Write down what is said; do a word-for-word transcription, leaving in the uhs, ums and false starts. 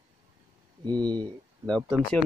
Y la obtención.